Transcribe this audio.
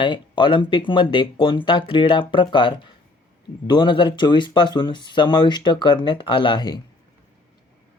आहे, ऑलिम्पिकमध्ये कोणता क्रीडा प्रकार 2024पासून समाविष्ट करण्यात आला आहे?